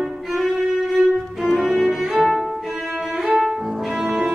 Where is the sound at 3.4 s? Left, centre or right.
Centre.